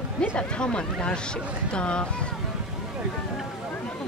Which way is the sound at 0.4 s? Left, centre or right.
Centre.